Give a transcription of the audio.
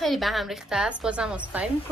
خیلی به هم ریخته است، بازم عذرخواهی.